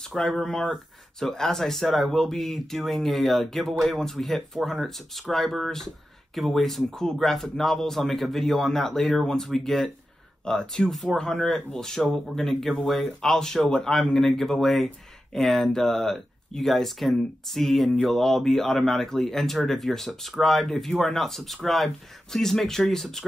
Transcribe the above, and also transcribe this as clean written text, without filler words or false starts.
Subscriber mark. So as I said, I will be doing a giveaway once we hit 400 subscribers. Give away some cool graphic novels. I'll make a video on that later once we get to 400. We'll show what we're going to give away. I'll show what I'm going to give away, and you guys can see, and you'll all be automatically entered if you're subscribed. If you are not subscribed, please make sure you subscribe.